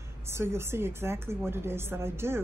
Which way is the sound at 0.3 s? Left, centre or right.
Centre.